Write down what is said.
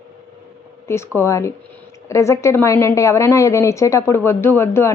తీసుకోవాలి. Rejected mind అంటే ఎవరైనా ఏదైనా ఇచ్చేటప్పుడు వద్దు వద్దు.